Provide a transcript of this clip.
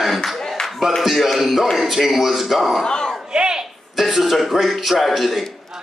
But the anointing was gone. This is a great tragedy.